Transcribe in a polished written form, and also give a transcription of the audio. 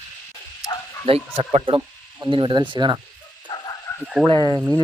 ಜೈ ಸಟ್ಪಟ್ ಬಿಡು, ಮುಂದಿನ ವಿಡಿಯೋದಲ್ಲಿ ಸಿಗೋಣ. ಈ ಕೂಳೆ ಮೀನು.